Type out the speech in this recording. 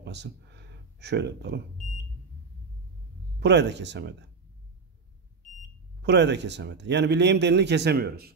Yapmasın. Şöyle yapalım. Burayı da kesemedi. Burayı da kesemedi. Yani bir lehim telini kesemiyoruz.